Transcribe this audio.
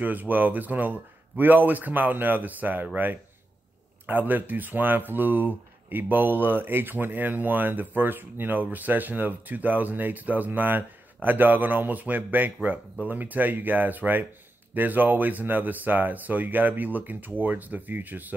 As well. We always come out on the other side, right? I've lived through swine flu, Ebola, H1N1, the first, recession of 2008, 2009. I doggone almost went bankrupt. But let me tell you guys, right? There's always another side. So you got to be looking towards the future.